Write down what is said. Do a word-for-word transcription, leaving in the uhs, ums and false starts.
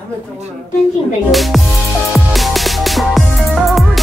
尊敬的游。